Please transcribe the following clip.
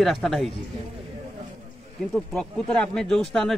ରାସ୍ତାଟା ହେଇଛି, କିନ୍ତୁ ପ୍ରକୃତରେ ଆମେ ଯେଉଁ ସ୍ଥାନରେ।